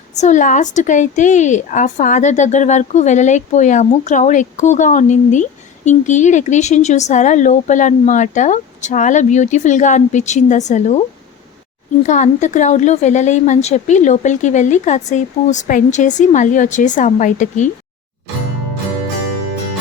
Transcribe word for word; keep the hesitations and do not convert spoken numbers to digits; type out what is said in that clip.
So లాస్ట్కి అయితే ఆ ఫాదర్ దగ్గర వరకు వెళ్ళలేకపోయాము, క్రౌడ్ ఎక్కువగా ఉన్నింది. ఇంక ఈ డెకరేషన్ చూసారా లోపల అన్నమాట, చాలా బ్యూటిఫుల్గా అనిపించింది అసలు. ఇంకా అంత క్రౌడ్లో వెళ్ళలేమని చెప్పి లోపలికి వెళ్ళి కాసేపు స్పెండ్ చేసి మళ్ళీ వచ్చేసాం బయటకి.